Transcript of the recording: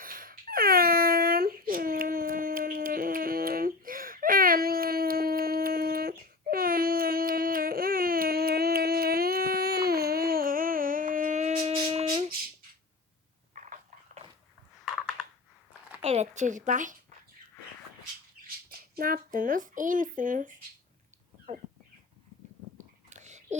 Evet çocuklar. Ne yaptınız? İyi misiniz?